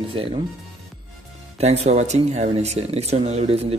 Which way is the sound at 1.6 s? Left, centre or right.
Right.